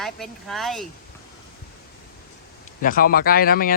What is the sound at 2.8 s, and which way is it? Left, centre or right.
Speech, left.